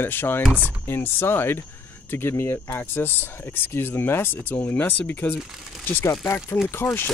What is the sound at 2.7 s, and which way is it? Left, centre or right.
Speech, left.